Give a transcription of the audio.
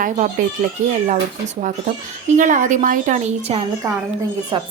Live അപ്ഡേറ്റിലേക്ക് എല്ലാവർക്കും സ്വാഗതം. നിങ്ങൾ ആദ്യമായിട്ടാണ് ഈ ചാനൽ കാണുന്നതെങ്കിൽ.